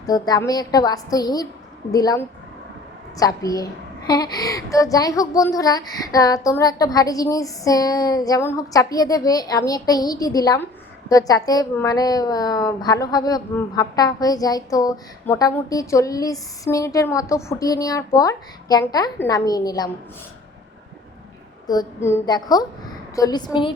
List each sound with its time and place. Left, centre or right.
0.0 s a woman's voice: centre
21.7 s a woman's voice: centre